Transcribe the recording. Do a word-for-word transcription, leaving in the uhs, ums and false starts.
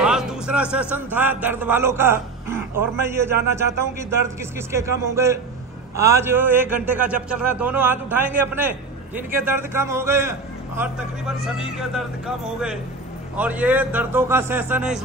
आज दूसरा सेशन था दर्द वालों का, और मैं ये जानना चाहता हूँ कि दर्द किस किस के कम हो गए। आज एक घंटे का जब चल रहा है, दोनों हाथ उठाएंगे अपने जिनके दर्द कम हो गए, और तकरीबन सभी के दर्द कम हो गए। और ये दर्दों का सेशन है।